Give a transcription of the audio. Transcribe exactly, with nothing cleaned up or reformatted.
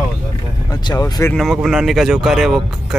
हो जाता है। अच्छा, और फिर नमक बनाने का जो कार्य है वो कर।